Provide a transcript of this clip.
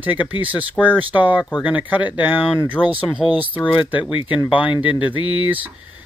Take a piece of square stock, we're going to cut it down, drill some holes through it that we can bind into these.